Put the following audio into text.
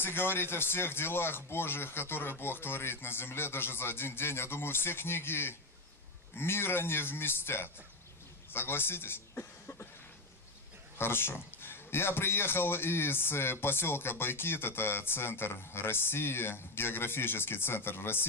Если говорить о всех делах Божьих, которые Бог творит на земле, даже за один день, я думаю, все книги мира не вместят. Согласитесь? Хорошо. Я приехал из поселка Байкит, это центр России, географический центр России.